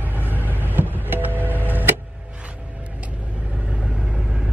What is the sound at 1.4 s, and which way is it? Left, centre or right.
Music, right.